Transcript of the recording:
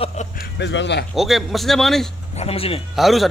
Wis Bang lah. Oke, mesinnya Bang Anies? Mana mesinnya? Harus ada.